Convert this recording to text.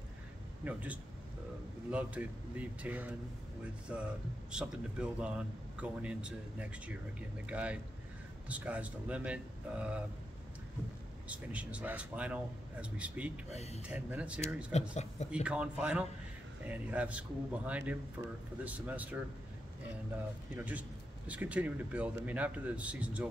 You know, just would love to leave Taylen with something to build on going into next year. Again, the sky's the limit. He's finishing his last final as we speak, right? In 10 minutes here, he's got his econ final, and he'll have school behind him for this semester. And, you know, just continuing to build. I mean, after the season's over,